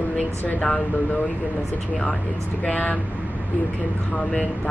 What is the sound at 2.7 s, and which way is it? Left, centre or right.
Speech, left.